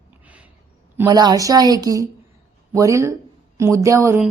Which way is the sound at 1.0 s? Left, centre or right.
Centre.